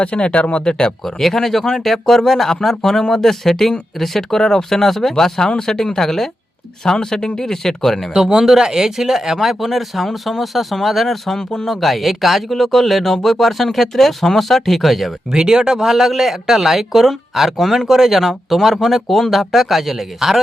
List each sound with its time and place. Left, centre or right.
0.0 s speech: left
1.0 s speech: centre
8.1 s speech: centre
11.3 s speech: centre
11.7 s speech: centre
15.3 s speech: centre